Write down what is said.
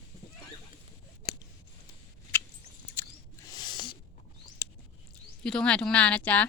อยู่ทุ่งไร่ทุ่งนานะจ๊ะ.